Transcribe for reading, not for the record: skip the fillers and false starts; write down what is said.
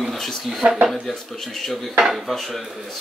Na wszystkich mediach społecznościowych wasze.